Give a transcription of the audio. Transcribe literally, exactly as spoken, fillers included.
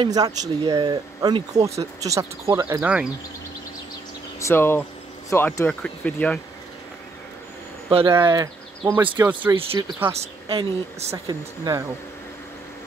Is actually uh, only quarter, just after quarter to nine. So thought I'd do a quick video. But uh, one Whiskey oh three is due to pass any second now.